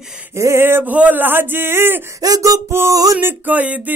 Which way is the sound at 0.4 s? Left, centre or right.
Right.